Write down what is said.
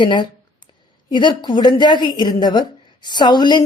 இதற்கு உடந்தையாக இருந்தவர் சவுலின்.